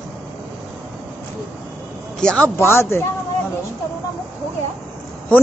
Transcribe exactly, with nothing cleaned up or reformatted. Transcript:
क्या बात है। क्या हमारा देश कोरोना मुक्त हो गया?